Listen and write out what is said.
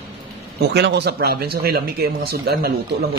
Okay lang ko sa province kay lami kay mga sudan, maluto lang ko.